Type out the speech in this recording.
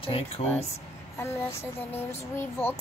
Tank, cool. I'm gonna say the names Revolt.